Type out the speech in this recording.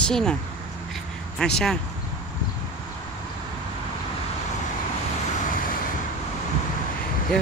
Mașină. Așa.